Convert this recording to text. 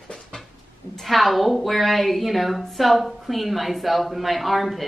Towel where I, you know, self-clean myself in my armpit.